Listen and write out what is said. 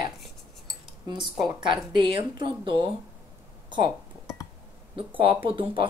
Vamos colocar dentro do copo. No copo de um pote.